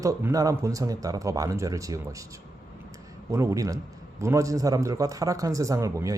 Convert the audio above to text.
더 음란한 본성에 따라 더 많은 죄를 지은 것이죠. 오늘 우리는 무너진 사람들과 타락한 세상을 보며